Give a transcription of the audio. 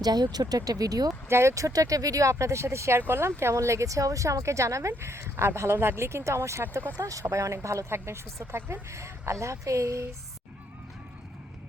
যাই হোক, ছোট্ট একটা ভিডিও আপনাদের সাথে শেয়ার করলাম। কেমন লেগেছে অবশ্যই আমাকে জানাবেন, আর ভালো লাগলে কিন্তু আমার সার্থকতা। সবাই অনেক ভালো থাকবেন, সুস্থ থাকবেন। আল্লাহ হাফেজ।